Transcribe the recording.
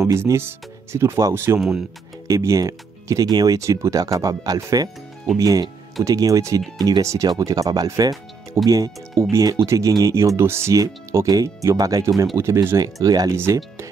Biznis, si toutfwa ou se yon moun, ebyen, ki te gen yon etid pou ta kapab al fè, oubyen ou te gen yon etid inivèsitè pou te kapab al fè, oubyen ou te genyen yon dosye, ok, yon bagay ke ou menm ou te bezwen reyalize.